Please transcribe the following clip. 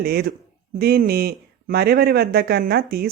లేదు. దీన్ని మరెవరి వద్ద కన్నా.